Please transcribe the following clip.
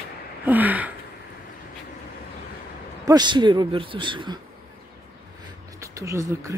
Пошли, Робертушка. Тут тоже закрыто.